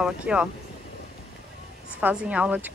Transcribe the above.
Aqui, ó. Eles fazem aula de